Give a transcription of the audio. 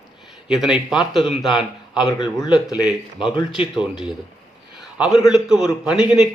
இதனை பார்த்ததும் தான் அவர்கள் உள்ளத்திலே மகிழ்ச்சி தோன்றியது. அவர்களுக்கு ஒரு பணியினை.